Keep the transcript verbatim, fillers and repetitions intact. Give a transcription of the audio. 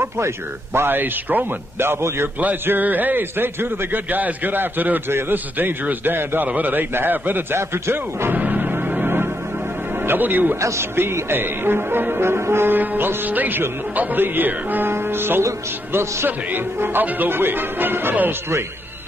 Pleasure by Stroman. Double your pleasure. Hey, stay tuned to the good guys. Good afternoon to you. This is Dangerous Dan Donovan at eight and a half minutes after two. W S B A, the station of the year, salutes the city of the week. Willow Street.